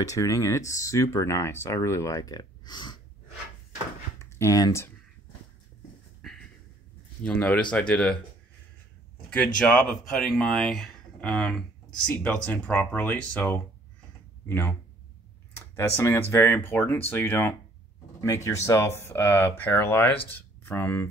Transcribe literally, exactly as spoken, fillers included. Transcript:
Tuning, and it's super nice. I really like it. And you'll notice I did a good job of putting my um, seat belts in properly. So, you know, that's something that's very important so you don't make yourself uh, paralyzed from.